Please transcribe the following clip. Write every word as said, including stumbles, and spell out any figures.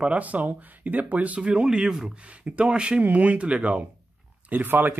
Comparação. E depois isso virou um livro. Então eu achei muito legal. Ele fala que